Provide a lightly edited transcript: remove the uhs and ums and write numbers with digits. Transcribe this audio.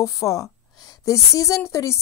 Far. The season 36.